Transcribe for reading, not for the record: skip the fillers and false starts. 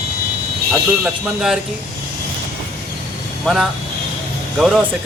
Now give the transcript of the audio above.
అడ్లూరి లక్ష్మణ్ గారికి, మన గౌరవ.